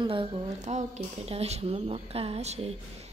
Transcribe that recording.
Bơ kuv taub hau kev pes daws xyov mob mob qab tab sis.